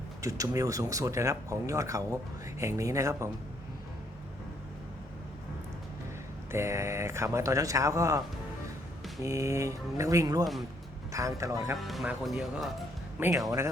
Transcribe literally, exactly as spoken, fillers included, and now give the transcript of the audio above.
จุดชมวิวสูงสุดนะครับของยอดเขาแห่งนี้นะครับผม แต่ขับมาตอนเช้าๆก็ มีนักวิ่งร่วมทางตลอดครับ มาคนเดียวก็ไม่เหงานะครับ